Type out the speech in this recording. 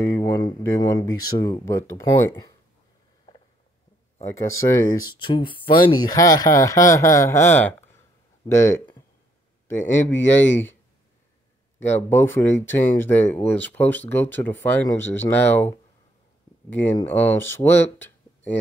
He didn't want to be sued. But the point, like I said, it's too funny, ha ha ha ha ha, that the NBA got both of their teams that was supposed to go to the finals is now getting swept.